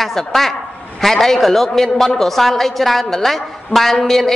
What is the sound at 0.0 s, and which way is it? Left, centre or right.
A woman's voice, centre.